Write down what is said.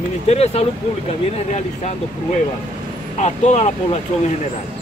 El Ministerio de Salud Pública viene realizando pruebas a toda la población en general.